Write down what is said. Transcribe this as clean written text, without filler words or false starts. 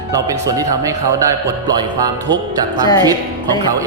เราเป็นส่วนที่ทำให้เขาได้ปลดปล่อยความทุกข์จากความคิดของเขา